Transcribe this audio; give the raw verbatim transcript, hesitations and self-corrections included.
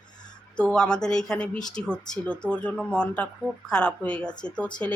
তো আমাদের এইখানে বৃষ্টি হচ্ছিল, তো ওর জন্য মনটা খুব খারাপ হয়ে গেছে। তো ছেলে।